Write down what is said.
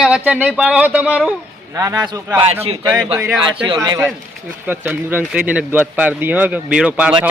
વચન નહીં પાડો હો તમારું. ના ના છોકરા, અમને પાછું કહે તો એર્યા વચન પાછું અમે પાડશે ને. એક તો ચંદુરંગ કહી દે ને દોત પાર દી હો કે બેડો પાર.